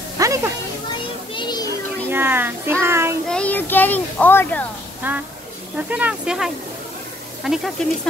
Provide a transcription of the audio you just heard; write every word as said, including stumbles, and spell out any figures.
Anika. Yeah, say hi. Where are you getting order? Ha? Okay na, say hi. Anika, give me some.